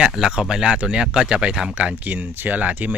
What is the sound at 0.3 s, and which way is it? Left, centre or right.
Speech, centre.